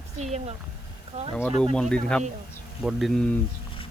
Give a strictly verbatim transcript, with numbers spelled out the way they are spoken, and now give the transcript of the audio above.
ซียังบอกขอ เรามาดูมวลดินครับ บนดิน